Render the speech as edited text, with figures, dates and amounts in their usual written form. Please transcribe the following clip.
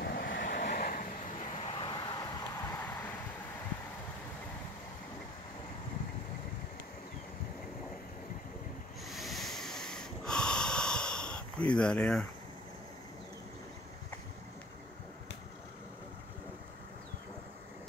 Breathe that air.